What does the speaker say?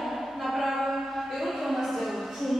На правую. И руки у нас делают фум.